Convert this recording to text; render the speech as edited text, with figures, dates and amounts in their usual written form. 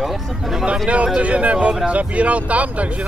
Tam jde o to, že ne, on zabíral tam, takže.